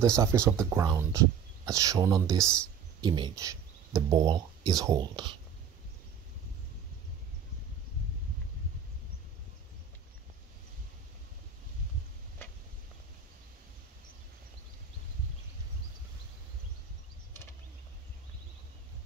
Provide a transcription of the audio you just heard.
The surface of the ground, as shown on this image, the ball is holed.